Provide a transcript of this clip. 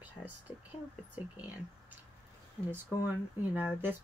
Plastic canvas again. And it's going, you know, this.